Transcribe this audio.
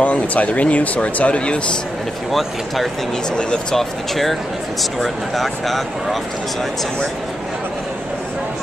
It's either in use or it's out of use, and if you want, the entire thing easily lifts off the chair. You can store it in a backpack or off to the side somewhere.